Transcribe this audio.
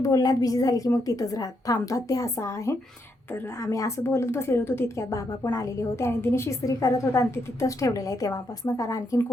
बोलण्यात बिझी झाली की मग तिथंच थांबतात ते, असं आहे. तर आम्ही असं बोलत बसलेलो होतो, तितक्यात बाबा पण आलेले होते आणि दिनेश इस्त्री करत होता आणि ते तिथंच ठेवलेलं आहे तेव्हापासून, कारण आणखीन.